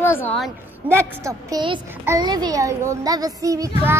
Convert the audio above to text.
Was on. Next up is Olivia, You'll Never See Me Cry.